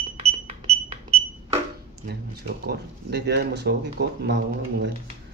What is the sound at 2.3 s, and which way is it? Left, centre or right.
Speech, right.